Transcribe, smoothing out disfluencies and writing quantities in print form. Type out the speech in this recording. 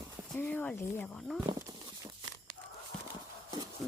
နည်းနည်းတော့လေးရပါတော့။